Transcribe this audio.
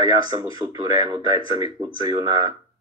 Ja sam u suterenu, deca mi kucaju na